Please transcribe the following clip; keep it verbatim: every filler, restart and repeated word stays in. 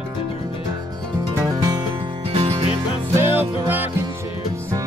Get myself a rocking chair.